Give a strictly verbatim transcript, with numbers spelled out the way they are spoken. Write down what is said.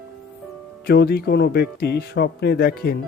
যদি কোনো ব্যক্তি স্বপ্নে দেখেন।